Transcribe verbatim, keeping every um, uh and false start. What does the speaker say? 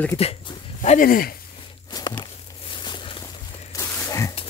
Kita. Ada deh.